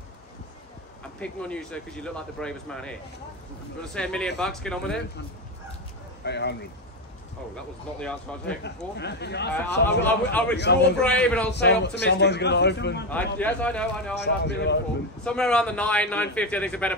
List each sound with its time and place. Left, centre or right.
1.2 s speech: centre
6.2 s a man's voice: left
8.0 s speech: centre
8.6 s a man's voice: left
11.0 s speech: centre
11.5 s a man's voice: left
13.1 s speech: centre
14.1 s a man's voice: left
15.2 s speech: centre